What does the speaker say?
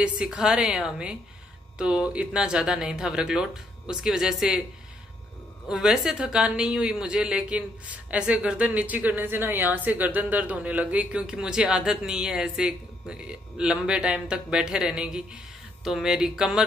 सिखा रहे हैं हमें, तो इतना ज़्यादा नहीं था वर्कलोड, उसकी वजह से वैसे थकान नहीं हुई मुझे। लेकिन ऐसे गर्दन नीचे करने से ना यहाँ से गर्दन दर्द होने लग गई, क्योंकि मुझे आदत नहीं है ऐसे लंबे टाइम तक बैठे रहने की, तो मेरी कमर।